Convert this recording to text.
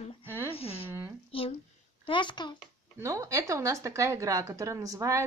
Угу. Рассказ. Ну, это у нас такая игра, которая называется.